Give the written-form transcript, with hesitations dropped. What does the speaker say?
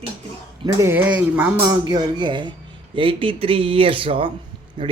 ನೋಡಿ, ಈ ಮಾಮ ಅವ್ರಿಗೆ 83 ಇಯರ್ಸು. ನೋಡಿ.